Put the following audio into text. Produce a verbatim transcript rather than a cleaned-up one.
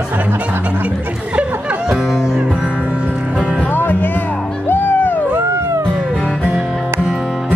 One time in Bakersfield. Oh, yeah. Woo!